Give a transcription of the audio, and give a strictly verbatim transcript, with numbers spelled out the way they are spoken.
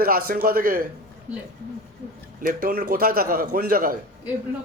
আসছেন কোথা থেকে? লেকটাউনের কোথায় থাকা হয়, কোন জায়গায়? এ ব্লক।